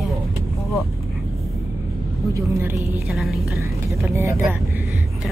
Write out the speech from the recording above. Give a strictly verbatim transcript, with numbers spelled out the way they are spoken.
Mogok. Ujung dari jalan lingkar. Di depannya ada.